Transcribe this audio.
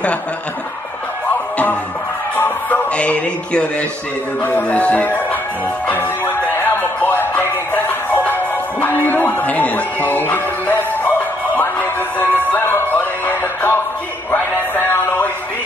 Hey, they kill that shit. They kill that shit. Ooh, them pants cold. My niggas in the slammer, or they in the coffin. Right that sound OHB.